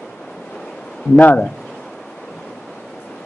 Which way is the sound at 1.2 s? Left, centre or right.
Left.